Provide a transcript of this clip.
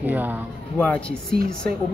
Lwaki?